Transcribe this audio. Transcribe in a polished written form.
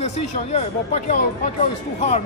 Decision, yeah, but Pacquiao is too hard.